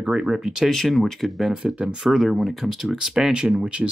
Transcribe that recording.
A great reputation, which could benefit them further when it comes to expansion, which is